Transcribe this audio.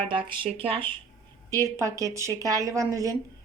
Bardak şeker, 1 paket şekerli vanilin.